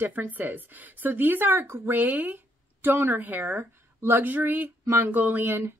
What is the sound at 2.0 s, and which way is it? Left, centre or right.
Speech, right.